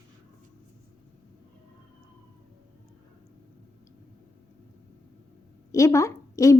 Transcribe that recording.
এবার এই